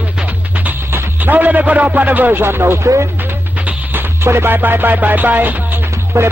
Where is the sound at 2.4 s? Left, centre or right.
Right.